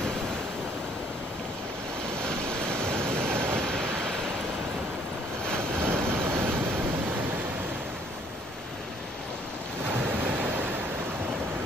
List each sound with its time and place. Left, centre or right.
2.2 s waves: centre
3.2 s vehicle: right
3.6 s vehicle: centre
5.8 s vehicle: right
6.2 s train: right
9.8 s vehicle: right